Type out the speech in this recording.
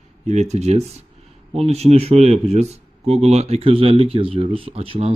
ileteceğiz. Onun için de şöyle yapacağız. Google'a ek özellik yazıyoruz. Açılan